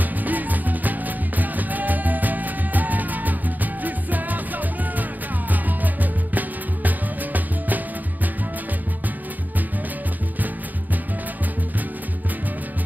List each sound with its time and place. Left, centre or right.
0.0 s music: right